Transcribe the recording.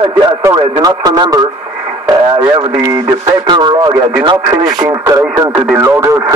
Sorry, I do not remember. I have the paper log. I did not finish the installation to the logger.